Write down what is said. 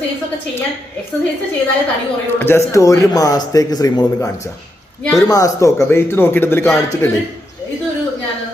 Exercise ഒക്കെ ചെയ്യാൻ, exercise ചെയ്താലേ തടി കുറയുള്ളൂ. ജസ്റ്റ് ഒരു മാസത്തേക്ക് ശ്രീമോളൊന്ന് കാണിച്ചാ, ഒരു മാസത്തൊക്കെ വെയിറ്റ് നോക്കിയിട്ട് ഇതിൽ കാണിച്ചിട്ടില്ലേ? ഇതൊരു ഞാൻ.